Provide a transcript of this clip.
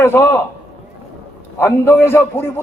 그래서 안동에서 불이.